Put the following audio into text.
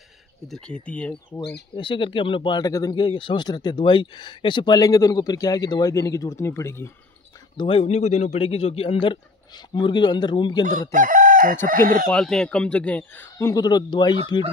इधर खेती है, वो है, ऐसे करके हमने पाल रखे तो उनके स्वस्थ रहते हैं। दवाई ऐसे पालेंगे तो उनको फिर क्या है कि दवाई देने की जरूरत नहीं पड़ेगी। दवाई उन्हीं को देनी पड़ेगी जो कि अंदर मुर्गी जो अंदर रूम के अंदर रहते हैं, छत के अंदर पालते हैं, कम जगह, उनको थोड़ा दवाई फीड।